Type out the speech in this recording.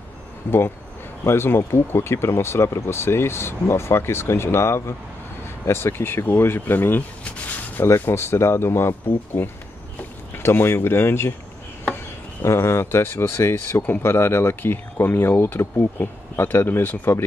Bom, mais uma Puukko aqui para mostrar para vocês, uma faca escandinava. Essa aqui chegou hoje para mim. Ela é considerada uma Puukko tamanho grande. Até se eu comparar ela aqui com a minha outra Puukko, até do mesmo fabricante.